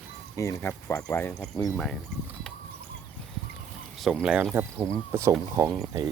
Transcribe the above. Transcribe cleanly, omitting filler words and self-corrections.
นี่นะครับฝากไว้นะครับมือใหม่ ผสมแล้วนะครับ ผมผสมของไอ